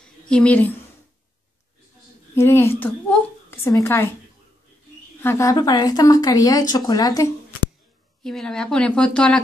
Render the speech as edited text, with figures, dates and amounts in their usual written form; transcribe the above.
Y miren, miren esto, que se me cae. Acabo de preparar esta mascarilla de chocolate y me la voy a poner por toda la